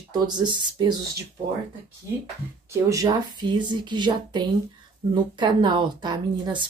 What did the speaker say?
Todos esses pesos de porta aqui, que eu já fiz e que já tem no canal, tá, meninas?